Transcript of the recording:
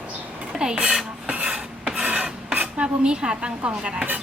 ก็ได้อยู่เนาะ มาบ่มีขาตั้งกล่องก็ได้